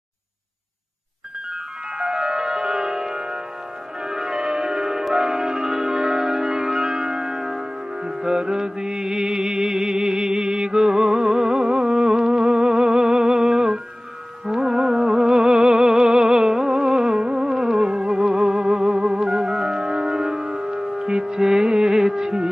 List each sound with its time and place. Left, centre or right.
2.0 s music: centre
7.5 s music: right
8.4 s mantra: centre
11.8 s music: centre
14.4 s music: centre
14.7 s music: centre